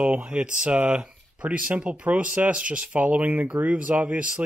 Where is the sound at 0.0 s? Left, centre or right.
Right.